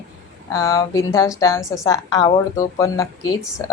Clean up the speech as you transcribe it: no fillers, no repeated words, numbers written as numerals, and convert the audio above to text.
बिनधास्त डान्स असा आवडतो, पण नक्कीच.